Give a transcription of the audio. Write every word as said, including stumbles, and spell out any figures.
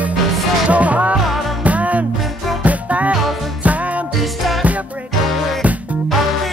So heart of mine been broke a thousand times. Each time you break away.